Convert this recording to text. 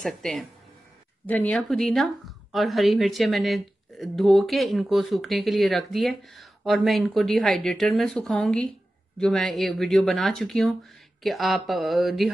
सकते हैं। धनिया पुदीना और हरी मिर्चें मैंने धो के इनको सूखने के लिए रख दी है और मैं इनको डिहाइड्रेटर में सुखाऊंगी, जो मैं ये वीडियो बना चुकी हूँ कि आप।